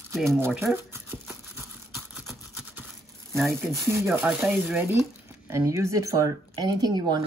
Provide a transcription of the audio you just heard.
Plain water. Now you can see your atta is ready and use it for anything you want.